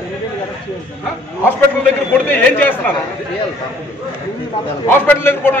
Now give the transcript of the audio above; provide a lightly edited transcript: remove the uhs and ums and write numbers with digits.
Hospital దగ్గర కొడితే ఏం చేస్తున్నారు? హాస్పిటల్ దగ్గర కొడితే.